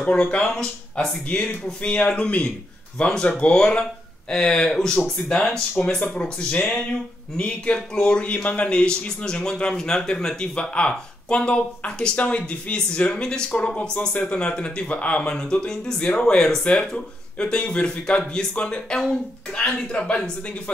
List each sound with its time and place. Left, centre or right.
0.1 s speech: centre
1.3 s speech: centre